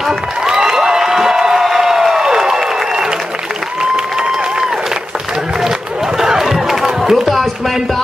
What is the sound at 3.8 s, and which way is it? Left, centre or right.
Applause, centre.